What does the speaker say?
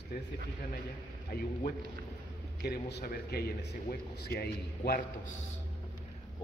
Ustedes se fijan allá, hay un hueco. Queremos saber qué hay en ese hueco, si hay cuartos.